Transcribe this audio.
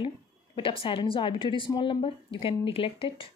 But epsilon is an arbitrary small number, you can neglect it.